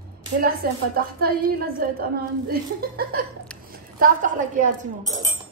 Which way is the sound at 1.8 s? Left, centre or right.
Right.